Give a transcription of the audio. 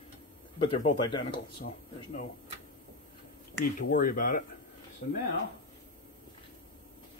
But they're both identical, so there's no need to worry about it. So now,